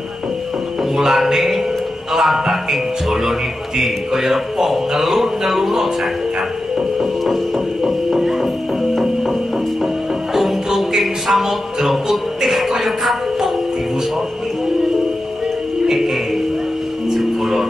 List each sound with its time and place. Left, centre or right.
0.9 s speech: centre
7.0 s music: centre
10.3 s music: centre